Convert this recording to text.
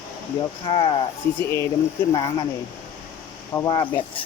เดี๋ยวค่า CCA เดี๋ยวมันขึ้นมาของมันเอง เพราะว่าแบต